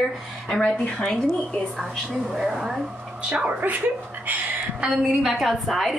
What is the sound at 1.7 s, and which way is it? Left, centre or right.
A woman's voice, centre.